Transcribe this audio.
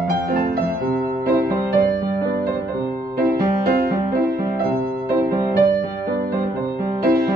(no speech)